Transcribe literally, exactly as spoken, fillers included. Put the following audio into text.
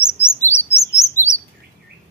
(no speech)